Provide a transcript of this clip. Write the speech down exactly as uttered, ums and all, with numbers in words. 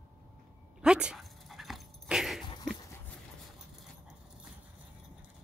What?